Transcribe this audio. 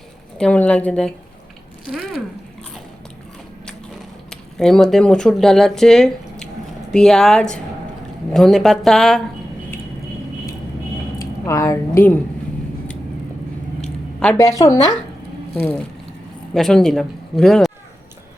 কেমন লাগছে দেখ। এর মধ্যে মুসুর ডাল আছে, পেঁয়াজ, ধনে পাতা আর ডিম আর বেসন না, বেসন দিলাম, বুঝলে?